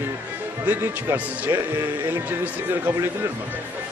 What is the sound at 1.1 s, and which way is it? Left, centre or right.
Speech, right.